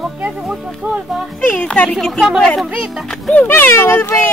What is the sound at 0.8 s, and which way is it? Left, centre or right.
Speech, right.